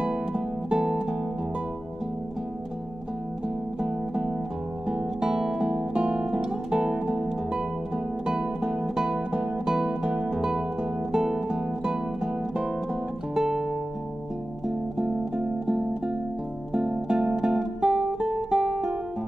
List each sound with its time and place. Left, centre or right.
0.0 s music: centre
3.4 s music: centre
8.3 s music: centre
13.3 s music: centre
14.7 s music: centre
16.7 s guitar: centre
17.6 s music: centre